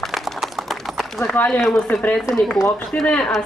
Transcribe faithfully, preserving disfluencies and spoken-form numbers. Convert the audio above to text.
Zahvaljujemo se predsedniku opštine, a